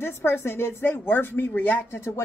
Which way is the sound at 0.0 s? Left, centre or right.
Left.